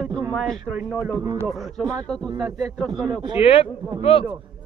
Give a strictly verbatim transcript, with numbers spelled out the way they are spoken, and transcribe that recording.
Soy tu maestro y no lo dudo. Yo mato a tus ancestros solo con un conjuro.